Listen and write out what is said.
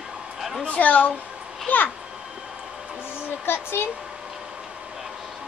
And so, yeah. This is a cutscene.